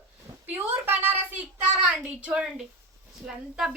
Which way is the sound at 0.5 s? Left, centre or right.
Right.